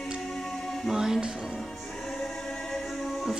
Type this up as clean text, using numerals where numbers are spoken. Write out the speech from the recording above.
Mindful of